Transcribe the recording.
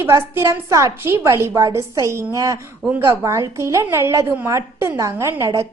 வஸ்திரம் சாற்றி வழிபாடு செய்யுங்க. உங்க வாழ்க்கையில நல்லது மட்டும்தாங்க நடக்கும்.